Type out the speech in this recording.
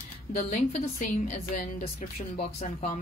The link for the same is in description box and comment.